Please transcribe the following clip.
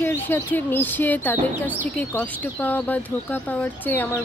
সাথে মিশে তাদের কাছ থেকে কষ্ট পাওয়া বা ধোকা পাওয়ার চেয়ে আমার